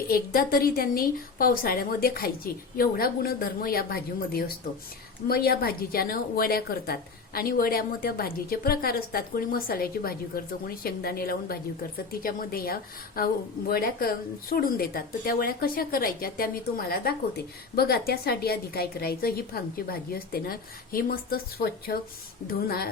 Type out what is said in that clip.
एकदा तरी त्यांनी पावसाळ्यामध्ये खायची, एवढा गुणधर्म या भाजीमध्ये असतो. मग या भाजीच्यानं वड्या करतात आणि वड्या मग त्या भाजीचे प्रकार असतात. कोणी मसाल्याची भाजी करतं, कोणी शेंगदाणे लावून भाजी करतं, तिच्यामध्ये या वड्या सोडून देतात. तर त्या वड्या कशा करायच्या त्या मी तुम्हाला दाखवते. बघा, त्यासाठी आधी काय करायचं, ही फांगची भाजी असते ना, ही मस्त स्वच्छ धुवून.